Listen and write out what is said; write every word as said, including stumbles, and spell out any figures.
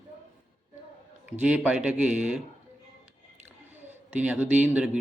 যে পার্টিটাকে তিনি এতদিন ধরে।